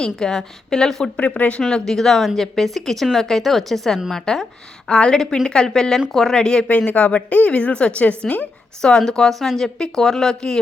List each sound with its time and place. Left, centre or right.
0.0 s a woman's voice: centre
1.1 s a woman's voice: left
1.6 s a woman's voice: centre
4.9 s a woman's voice: left; by 6.3 s centre
6.3 s a woman's voice: centre
6.7 s a woman's voice: left
8.8 s a woman's voice: centre